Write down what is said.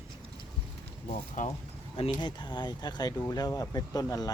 บอกเขา อันนี้ให้ทาย ถ้าใครดูแล้วว่าเป็นต้นอะไร